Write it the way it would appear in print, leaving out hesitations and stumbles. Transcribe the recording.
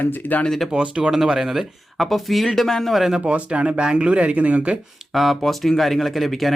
ഇതാണ് ഇതിന്റെ post code എന്ന് പറയുന്നത്. അപ്പോൾ ഫീൽഡ് മാൻ എന്ന് പറയുന്ന പോസ്റ്റാണ്. ബാംഗ്ലൂർ ആയിരിക്കും നിങ്ങൾക്ക് പോസ്റ്റിംഗ് കാര്യങ്ങളൊക്കെ ലഭിക്കാൻ.